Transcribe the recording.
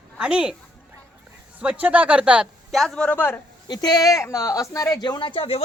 आणि स्वच्छता करतात. त्याचबरोबर इथे असणारे जेवणाच्या व्यवस्था.